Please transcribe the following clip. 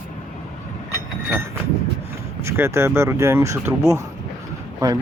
Так. Чекайте, я беру дядя Міша трубу.